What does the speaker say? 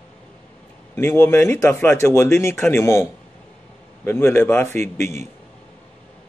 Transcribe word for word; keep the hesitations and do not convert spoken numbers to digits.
Ni wɔmɛ ni tafla tsɛ wɔ le ni kane mɔ bɛnu ele ba fe gbe yi.